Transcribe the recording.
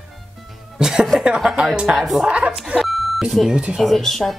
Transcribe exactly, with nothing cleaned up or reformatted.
Our dad laughs. It's beautiful. Is it sharp?